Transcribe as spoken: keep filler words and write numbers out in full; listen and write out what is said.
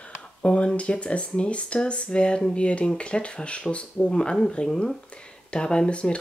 Und jetzt als nächstes werden wir den Klettverschluss oben anbringen. Dabei müssen wir